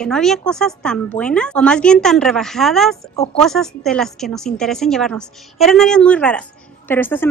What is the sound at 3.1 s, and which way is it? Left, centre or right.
Speech, centre.